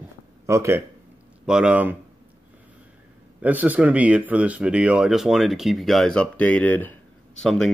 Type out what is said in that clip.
Okay, but that's just going to be it for this video. I just wanted to keep you guys updated. Something